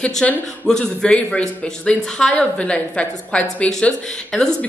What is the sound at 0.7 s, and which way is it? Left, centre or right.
Speech, centre.